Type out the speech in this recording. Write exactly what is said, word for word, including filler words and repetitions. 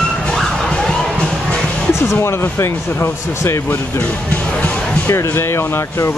This is one of the things that Hostess is able to do here today on October.